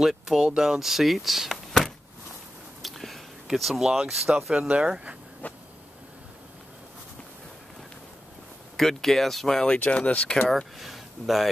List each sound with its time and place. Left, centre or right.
0.0 s speech: centre
2.8 s a sound: centre
3.8 s speech: centre
4.6 s speech: right
5.4 s a sound: left
8.7 s speech: centre
9.7 s speech: left
10.8 s speech: centre